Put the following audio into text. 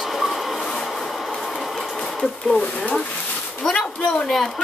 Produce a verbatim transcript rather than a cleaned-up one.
You're blowing up. We're not blowing it up.